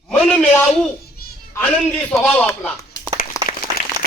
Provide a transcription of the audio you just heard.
मन मिळावू, आनंदी स्वभाव आपला.